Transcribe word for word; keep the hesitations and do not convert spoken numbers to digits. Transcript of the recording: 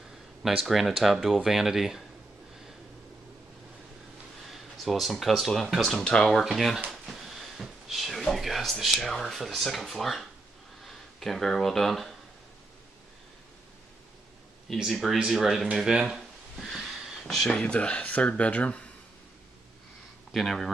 Nice granite top dual vanity, as well as some custom, custom tile work again. Show you guys the shower for the second floor. Again, very well done. Easy breezy, ready to move in. Show you the third bedroom. Again, every